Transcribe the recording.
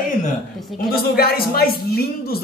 Um dos lugares mais lindos.